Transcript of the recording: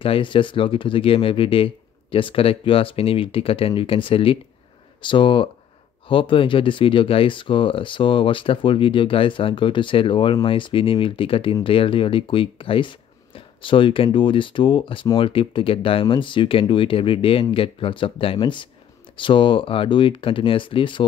Guys, just log into the game every day, just collect your spinny wheel ticket and you can sell it. So hope you enjoyed this video, guys. So watch the full video, guys. I'm going to sell all my spinny wheel ticket in really, really quick, guys. So you can do this too, a small tip to get diamonds. You can do it every day and get lots of diamonds. So do it continuously. So.